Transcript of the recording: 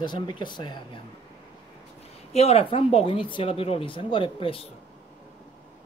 Sempri chiossai a fiamma. E ora fra un poco inizia la pirolisi, ancora è presto.